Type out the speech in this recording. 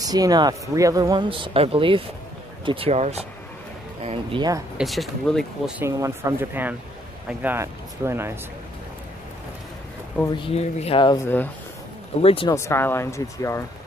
Seen three other ones, I believe, GTRs. And yeah, it's just really cool seeing one from Japan like that. It's really nice. Over here we have the original Skyline GTR.